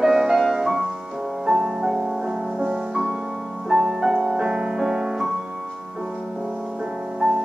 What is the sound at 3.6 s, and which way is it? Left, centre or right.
Music, centre.